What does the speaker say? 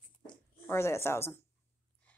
Or are they 1,000?